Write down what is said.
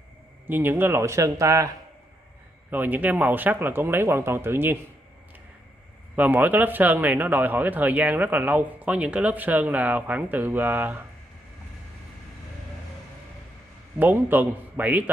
Như những cái loại sơn ta, rồi những cái màu sắc là cũng lấy hoàn toàn tự nhiên. Và mỗi cái lớp sơn này nó đòi hỏi cái thời gian rất là lâu. Có những cái lớp sơn là khoảng từ 4 tuần, 7